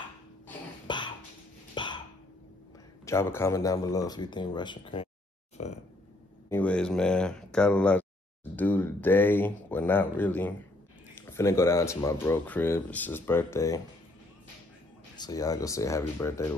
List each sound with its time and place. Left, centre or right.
0.5 s cough: centre
1.8 s hiccup: centre
3.1 s speech: centre
6.5 s speech: centre
15.1 s speech: centre